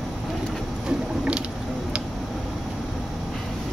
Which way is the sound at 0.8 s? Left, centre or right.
Centre.